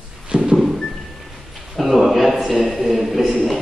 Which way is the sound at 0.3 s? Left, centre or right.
Right.